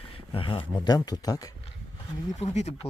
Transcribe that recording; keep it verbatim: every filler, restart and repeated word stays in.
Ага, модем тут, так? Не погубіти.